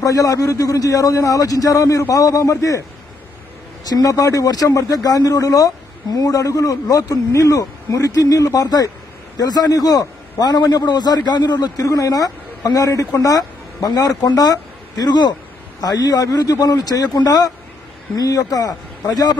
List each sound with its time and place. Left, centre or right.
0.0 s a man's voice: left
3.8 s a man's voice: left